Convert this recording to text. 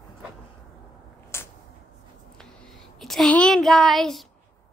It's a hand, guys.